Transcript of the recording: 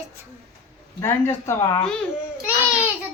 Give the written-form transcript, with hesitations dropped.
Dance చేస్తావా? Please.